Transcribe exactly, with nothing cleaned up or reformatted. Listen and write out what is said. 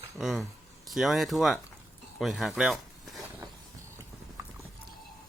อืมเคี้ยวให้ทั่ว โอ้ยหักแล้ว